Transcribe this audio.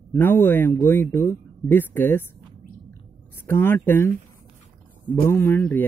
Now I am going to discuss Schotten Baumann reaction.